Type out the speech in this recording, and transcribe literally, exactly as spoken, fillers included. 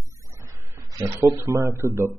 En God maakte dat.